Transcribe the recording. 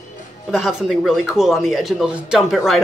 They'll have something really cool on the edge and they'll just dump it right